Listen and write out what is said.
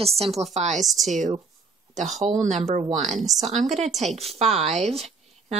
Just simplifies to the whole number 1. So I'm going to take 5 and